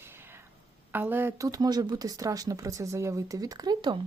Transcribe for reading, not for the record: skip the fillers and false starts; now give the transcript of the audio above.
Але тут може бути страшно про це заявити відкрито.